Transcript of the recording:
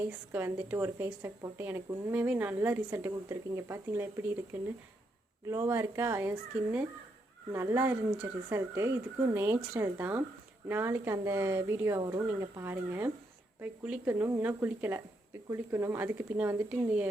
ஃபேஸ்க்கு வந்துட்டு ஒரு ஃபேஸ் பேக் போட்டு எனக்கு உண்மையாகவே நல்ல ரிசல்ட்டு கொடுத்துருக்கு. இங்கே பார்த்தீங்களா எப்படி இருக்குன்னு, க்ளோவாக இருக்கா என் ஸ்கின்னு? நல்லா இருந்துச்சு ரிசல்ட்டு. இதுக்கும் நேச்சுரல் தான். நாளைக்கு அந்த வீடியோ வரும், நீங்கள் பாருங்கள். போய் குளிக்கணும், இன்னும் குளிக்கலை, போய் குளிக்கணும். அதுக்கு பின்ன வந்துட்டு இந்த